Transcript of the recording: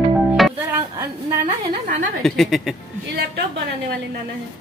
उधर नाना है ना, नाना बैठे हैं। ये लैपटॉप बनाने वाले नाना है।